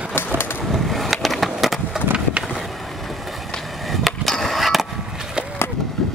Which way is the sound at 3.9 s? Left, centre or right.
Centre.